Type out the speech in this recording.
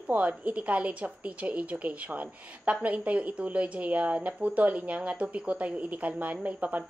Pod iti College of Teacher Education. Tapno intayo ituloy jay naputol inya nga topiko tayo idi kalman maipapan.